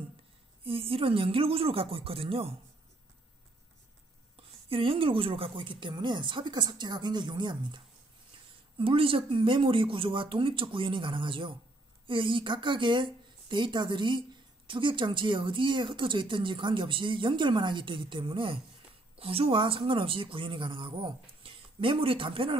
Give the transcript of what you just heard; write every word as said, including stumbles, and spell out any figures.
이, 이런 연결 구조를 갖고 있거든요. 이런 연결 구조를 갖고 있기 때문에 삽입과 삭제가 굉장히 용이합니다. 물리적 메모리 구조와 독립적 구현이 가능하죠. 이 각각의 데이터들이 주기억 장치에 어디에 흩어져 있든지 관계없이 연결만 하게 되기 때문에 구조와 상관없이 구현이 가능하고 메모리 단편을.